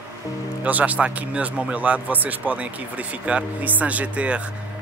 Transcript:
Ele já está aqui mesmo ao meu lado, vocês podem aqui verificar. Nissan GT-R.